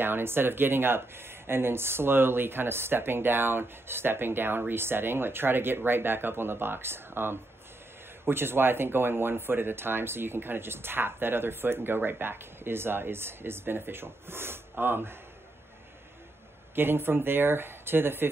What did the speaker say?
Down instead of getting up and then slowly kind of stepping down, stepping down, resetting. Like try to get right back up on the box. Which is why I think going one foot at a time so you can kind of just tap that other foot and go right back is beneficial. Getting from there to the